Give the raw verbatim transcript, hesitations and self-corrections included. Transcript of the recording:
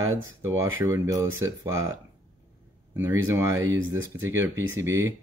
The washer wouldn't be able to sit flat. And the reason why I use this particular P C B